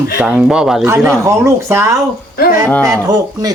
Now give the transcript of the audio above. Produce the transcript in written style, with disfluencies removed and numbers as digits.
จังบ่บาดนี้ อันนี้ พี่น้อง ของลูกสาว 886 นี่